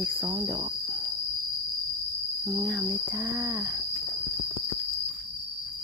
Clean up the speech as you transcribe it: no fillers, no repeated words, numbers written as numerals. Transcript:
อีกสองดอก งามเลยจ้า